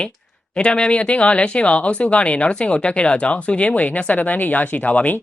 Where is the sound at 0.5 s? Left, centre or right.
Left.